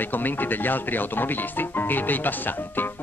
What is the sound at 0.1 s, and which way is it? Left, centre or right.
Speech, left.